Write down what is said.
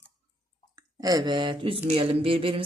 Evet, üzmeyelim birbirimizi.